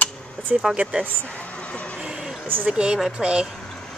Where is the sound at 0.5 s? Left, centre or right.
Centre.